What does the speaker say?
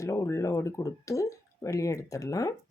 உள்ளே ஓடி கொடுத்து வெளியே எடுத்துடலாம்.